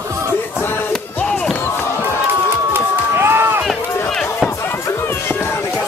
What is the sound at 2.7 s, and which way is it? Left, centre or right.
Run, right.